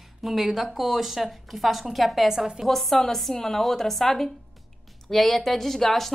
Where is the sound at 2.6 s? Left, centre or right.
Centre.